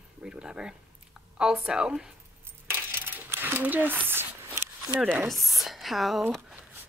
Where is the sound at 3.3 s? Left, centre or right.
Right.